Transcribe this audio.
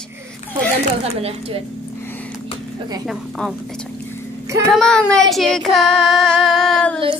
Hold them both. I'm gonna do it. Okay. No, oh, it's fine. Come on, let your colors.